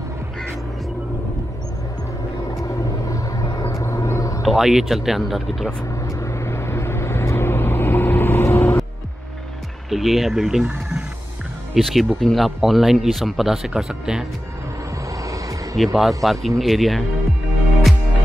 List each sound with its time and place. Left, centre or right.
2.6 s vehicle: left
3.6 s vehicle: left
4.4 s speech: centre
5.9 s vehicle: left
9.8 s speech: centre
10.6 s speech: right
11.7 s speech: centre
15.7 s speech: centre